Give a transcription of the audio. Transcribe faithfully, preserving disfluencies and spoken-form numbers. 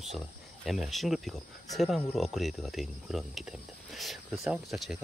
엠엘 single pickup 세 방으로 업그레이드가 되어 있는 그런 기타입니다. 그 사운드 자체가.